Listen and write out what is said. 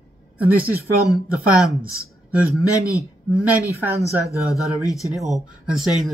And this is from the fans. There's many, many fans out there that are eating it up and saying that.